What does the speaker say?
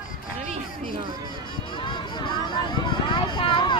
Bravissima. Dai, Carmi.